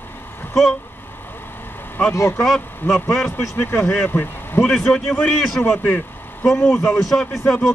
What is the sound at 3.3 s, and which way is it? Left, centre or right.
Speech, left.